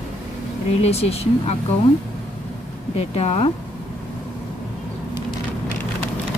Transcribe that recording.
Realisation account debtor.